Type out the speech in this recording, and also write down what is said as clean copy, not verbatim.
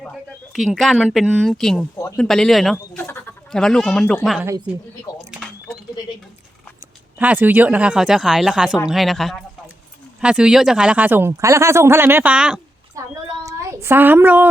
กิ่งก้านมันเป็นกิ่งขึ้นไปเรื่อยๆเนาะ แต่ว่าลูกของมันดกมากนะคะ FC ถ้าซื้อเยอะนะคะ เขาจะขายราคาส่งให้นะคะ ถ้าซื้อเยอะจะขายราคาส่ง ขายราคาส่งเท่าไหร่แม่ฟ้า 3 โล 100 3 โล